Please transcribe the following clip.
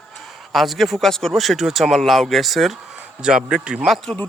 আজকে ফোকাস করব সেটি হচ্ছে আমার লাউ গ্যাসের যে আপডেটটি, মাত্র।